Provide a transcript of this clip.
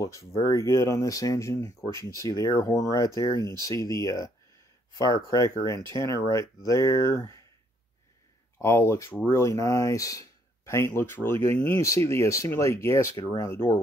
Looks very good on this engine. Of course, you can see the air horn right there. You can see the firecracker antenna right there. All looks really nice. Paint looks really good. You can see the simulated gasket around the door.